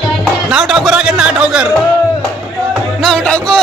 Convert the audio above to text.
नाव ठाकूर आहे, नाव ठाकूर, नाव ठाकूर.